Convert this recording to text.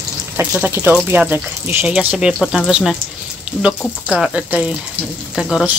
Także taki to obiadek dzisiaj. Ja sobie potem wezmę do kubka tego.